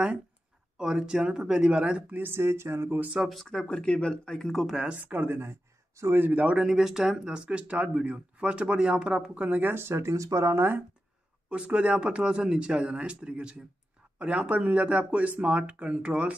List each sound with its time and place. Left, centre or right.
0.7 s speech: centre
2.1 s a sound: right
3.2 s a man's voice: centre
4.8 s speech: right
5.4 s a sound: right
6.2 s speech: right
6.6 s speech: centre
7.4 s speech: right
11.4 s speech: centre